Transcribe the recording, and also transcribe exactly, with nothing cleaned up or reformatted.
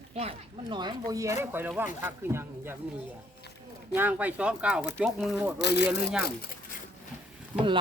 ห้วยมันหน่อยมันบ่เหียได้ข่อยระวังคักคือหยังนี่อย่ามันเหีย ย่างไปสองก้าวก็จกมือโลดบ่เหียหรือยัง มัน